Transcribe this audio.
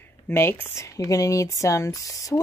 Makes. You're going to need some